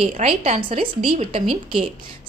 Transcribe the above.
Right answer is D, vitamin K.